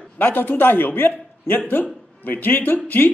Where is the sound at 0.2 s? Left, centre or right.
Left.